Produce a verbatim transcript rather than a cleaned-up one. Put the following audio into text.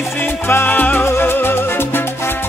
Sin paz.